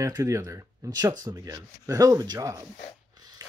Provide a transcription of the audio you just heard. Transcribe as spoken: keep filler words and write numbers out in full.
After the other, and shuts them again. A hell of a job.